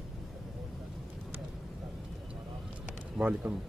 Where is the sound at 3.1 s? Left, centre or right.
Right.